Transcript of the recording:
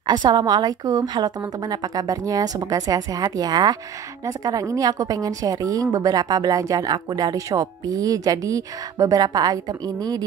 Assalamualaikum, halo teman-teman, apa kabarnya? Semoga sehat-sehat ya. Nah, sekarang ini aku pengen sharing beberapa belanjaan aku dari Shopee. Jadi beberapa item ini.